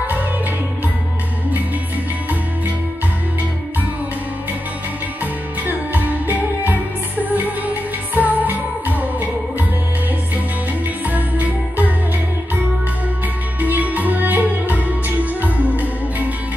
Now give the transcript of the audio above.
Bình Dương hồ. Từng đêm sương sóng vỗ về ru giấc quê hương, nhưng quê hương chưa ngủ.